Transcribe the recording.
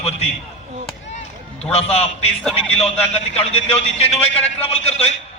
वरती थोडासा पेस कमी केला होता, गती काढून घेतली होती. चेंडू वेगाने ट्रॅव्हल करतोय.